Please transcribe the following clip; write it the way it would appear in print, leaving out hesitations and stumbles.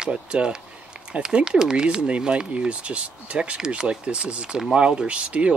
But I think the reason they might use just Tek screws like this is it's a milder steel.